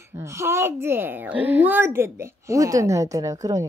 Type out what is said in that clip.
Head, wooden. Wooden head래. 그러니까.